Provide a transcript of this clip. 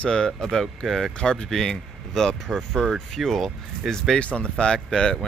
About carbs being the preferred fuel is based on the fact that